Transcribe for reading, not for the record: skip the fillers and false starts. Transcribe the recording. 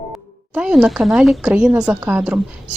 Вітаю на каналі Країна за кадром.